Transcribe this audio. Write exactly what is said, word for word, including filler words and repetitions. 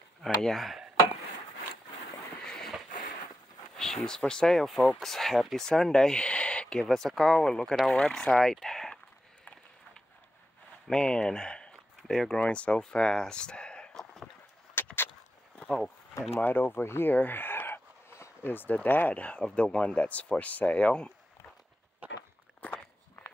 Uh, yeah. She's for sale, folks. Happy Sunday. Give us a call or look at our website. Man, they are growing so fast. Oh, and right over here is the dad of the one that's for sale.